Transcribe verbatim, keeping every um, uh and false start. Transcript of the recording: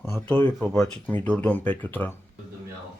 Готові побачити мій дурдом п'ять утра? Мяу.